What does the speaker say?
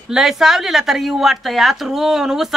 लय सावलीला तर येऊ वाटतंय आतरून. ऊस.